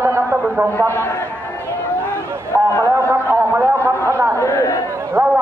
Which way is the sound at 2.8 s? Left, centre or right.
Right.